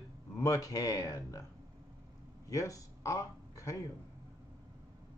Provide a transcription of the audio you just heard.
McCann. Yes, I can.